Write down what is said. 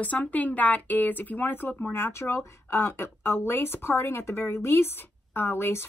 Something that is, if you want it to look more natural, a lace parting at the very least, lace